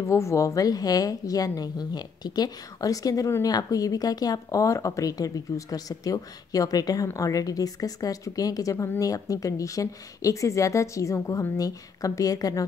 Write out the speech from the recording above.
वो वॉवल है या नहीं है, ठीक है। और इसके अंदर उन्होंने आपको ये भी कहा कि आप और ऑपरेटर भी यूज़ कर सकते हो। ये ऑपरेटर हम ऑलरेडी डिस्कस कर चुके हैं कि जब हमने अपनी कंडीशन एक से ज़्यादा चीज़ों को हमने कंपेयर करना।